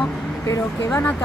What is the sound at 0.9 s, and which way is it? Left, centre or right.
Speech, centre.